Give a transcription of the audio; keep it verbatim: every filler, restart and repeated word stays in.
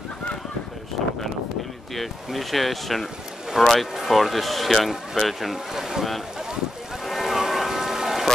There is some kind of initiation rite for this young Belgian man.